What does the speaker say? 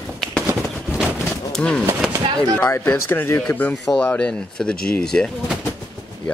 Maybe. All right, Biv's gonna do kaboom full out in for the G's, yeah? You got